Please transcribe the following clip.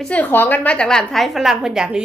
ไปซื้อของกันมาจากร้านไทย ฝรั่งเพิ่นอยากรี